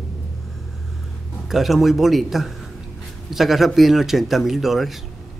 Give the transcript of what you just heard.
Casa muy bonita. Esta casa piden 80.000 dólares.